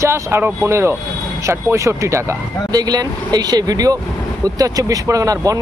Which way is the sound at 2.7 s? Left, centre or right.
Right.